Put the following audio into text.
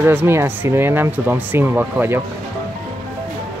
Ez milyen színű? Én nem tudom, színvak vagyok.